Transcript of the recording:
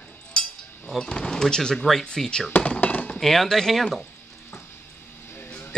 which is a great feature. And a handle.